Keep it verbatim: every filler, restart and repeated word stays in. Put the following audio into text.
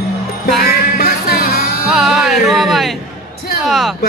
បែកបាត់ទៅហើយ រាប់ហើយអ។